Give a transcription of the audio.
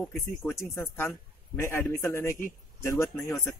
किसी कोचिंग संस्थान में एडमिशन लेने की ज़रूरत नहीं हो सकती।